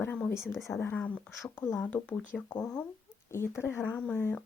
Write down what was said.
Беремо 80 грам шоколаду будь-якого і 3 грами.